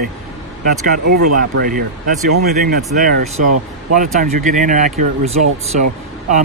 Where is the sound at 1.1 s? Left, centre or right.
Right.